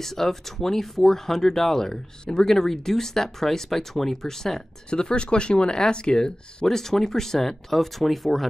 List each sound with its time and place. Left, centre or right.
0.0 s speech: centre
4.8 s speech: left; by 8.5 s centre